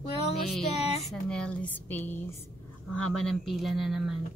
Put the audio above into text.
We're almost there. Sa Nelly's Base. Ang haba ng pila na naman.